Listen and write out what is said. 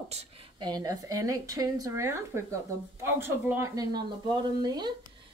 And if Annique turns around, we've got the bolt of lightning on the bottom there.